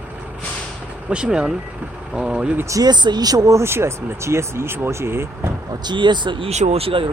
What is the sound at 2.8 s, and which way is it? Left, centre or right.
Speech, right.